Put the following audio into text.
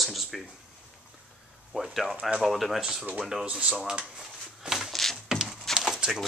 Can just be wiped out. I have all the dimensions for the windows and so on. Take a look.